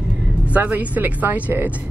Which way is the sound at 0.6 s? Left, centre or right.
Right.